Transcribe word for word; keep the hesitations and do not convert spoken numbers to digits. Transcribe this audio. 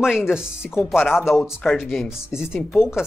Ainda se comparado a outros card games, existem poucas.